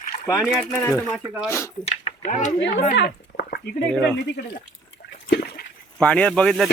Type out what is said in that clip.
पाणी आटलं नाही तर मासे गावात. इकडे इकडे तिकडे. पाण्यात बघितलं.